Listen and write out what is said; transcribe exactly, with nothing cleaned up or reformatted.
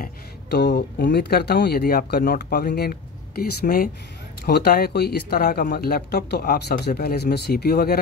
तो उम्मीद करता हूँ यदि आपका not powering case में होता है कोई इस तरह का लैपटॉप तो आप सबसे पहले इसमें C P U वगैरह।